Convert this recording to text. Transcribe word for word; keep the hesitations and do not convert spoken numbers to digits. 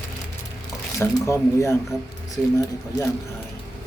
สันคอหมูย่างครับ ซื้อมาที่เขาย่างขาย